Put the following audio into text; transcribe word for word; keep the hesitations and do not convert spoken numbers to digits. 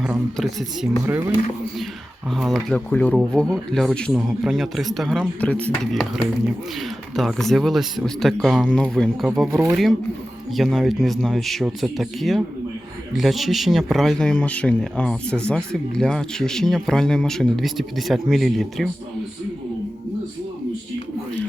Грам тридцять сім гривень. Гала для кольорового, для ручного прання триста грам тридцять дві гривні. Так, з'явилась ось така новинка в Аврорі. Я навіть не знаю, що це таке. Для чищення пральної машини. А, це засіб для чищення пральної машини двісті п'ятдесят мілілітрів.